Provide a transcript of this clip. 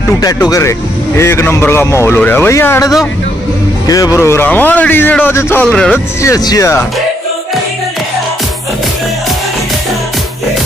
Tattoo करे एक number का माहौल हो रहा है भाई। आड़े तो के प्रोग्राम ऑलरेडी जेड़ा चल रहा है। अच्छा।